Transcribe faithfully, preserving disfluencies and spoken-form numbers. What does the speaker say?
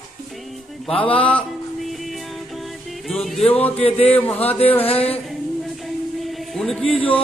बाबा जो देवों के देव महादेव हैं, उनकी जो।